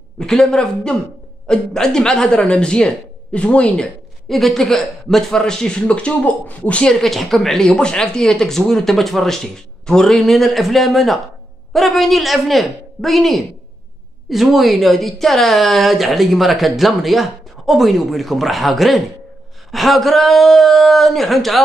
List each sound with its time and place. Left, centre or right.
0.2 s speech: centre
4.3 s a woman's voice: centre; by 6.8 s left
6.8 s speech: centre
7.1 s a woman's voice: centre